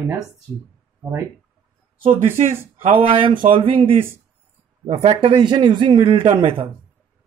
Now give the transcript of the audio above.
Minus 3. Alright. So this is how I am solving this factorization using middle term method.